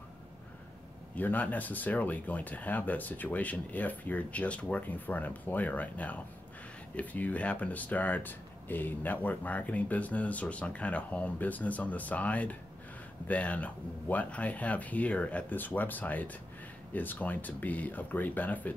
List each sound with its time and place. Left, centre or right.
1.1 s speech: left